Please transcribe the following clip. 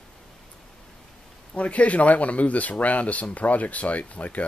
On occasion, I might want to move this around to some project site, like